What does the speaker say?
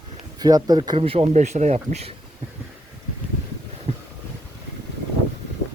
Fiyatları kırmış, 15 lira yapmış.